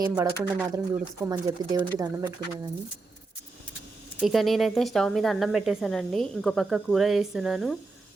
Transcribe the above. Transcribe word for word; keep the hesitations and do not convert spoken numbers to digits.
ఏం పడకుండా మాత్రం చూసుకోమని చెప్పి దేవునికి దండం పెట్టుకునేదాన్ని. ఇక నేనైతే స్టవ్ మీద అన్నం పెట్టేశానండి. ఇంకో పక్క కూర చేస్తున్నాను.